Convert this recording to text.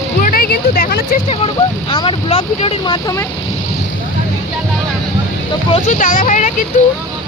পুরোটাই কিন্তু দেখানোর চেষ্টা করব আমার ব্লগ ভিডিওটির মাধ্যমে। তো প্রচুর দাদা ভাইরা কিন্তু।